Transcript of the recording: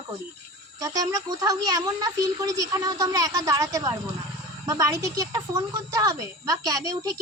করি, যাতে আমরা কোথাও গিয়ে এমন না ফিল করি যেখানে হয়তো আমরা একা দাঁড়াতে পারবো না, বা বাড়িতে কি একটা ফোন করতে হবে, বা ক্যাবে উঠে।